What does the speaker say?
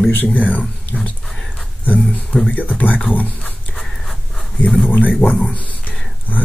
I'm using now, and when we get the black on, even the 181 on.